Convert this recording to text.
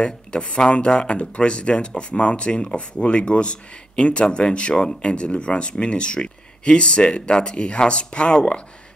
The founder and the president of Mountain of Holy Ghost Intervention and Deliverance Ministry. He said that he has power.